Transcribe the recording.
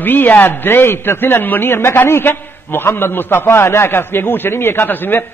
Vija e drejtë të cilën në mënyrë mekanike, Muhammed Mustafa na e ka spjegu që 1400 vjet.